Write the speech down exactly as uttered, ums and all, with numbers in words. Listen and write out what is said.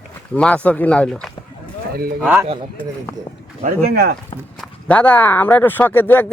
মাছও কিনা হইলো। দাদা, আমরা একটু শখে দু এক।